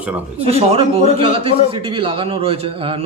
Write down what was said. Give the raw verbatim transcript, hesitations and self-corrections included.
আলোচনা হয়েছে। শহরে বহু জায়গাতে সিসিটিভি লাগানো রয়েছে। আহ,